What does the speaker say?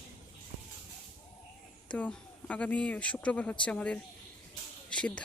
তো আগামী শুক্রবার হচ্ছে আমাদের।